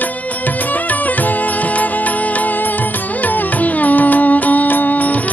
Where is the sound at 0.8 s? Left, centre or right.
Left.